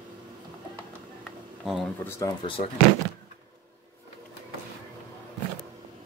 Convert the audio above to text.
Hold on, let me put this down for a second.